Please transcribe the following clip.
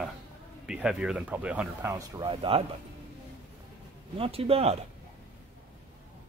Be heavier than probably 100 pounds to ride that, but not too bad.